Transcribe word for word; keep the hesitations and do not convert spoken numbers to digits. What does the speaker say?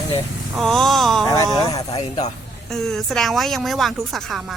เลย อ๋อ ไปไปเดี๋ยวเราหาสายอื่นต่อ เออแสดงว่ายังไม่วางทุกสาขามา